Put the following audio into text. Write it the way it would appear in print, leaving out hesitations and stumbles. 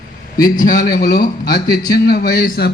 విద్యాలయంలో అతి చిన్న వయసు.